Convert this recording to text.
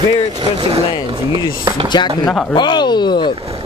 Very expensive lens, and you just jacked it all up.